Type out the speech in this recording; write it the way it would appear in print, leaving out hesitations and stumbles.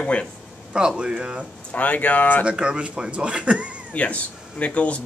Win. Probably, yeah. I got... Is that garbage planeswalker? Yes. Nichols.